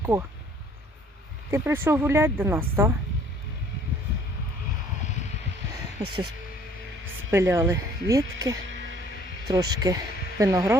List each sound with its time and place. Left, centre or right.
0.0 s speech: centre
1.5 s speech: centre
6.0 s speech: right
7.3 s speech: centre